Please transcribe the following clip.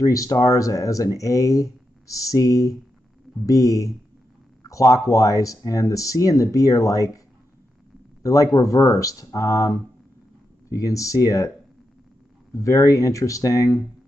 Three stars as an A, C, B clockwise, and the C and the B are like, they're like reversed. You can see it. Very interesting.